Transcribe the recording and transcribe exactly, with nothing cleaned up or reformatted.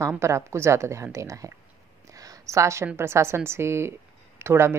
काम पर आपको ज़्यादा ध्यान देना है। शासन प्रशासन से थोड़ा।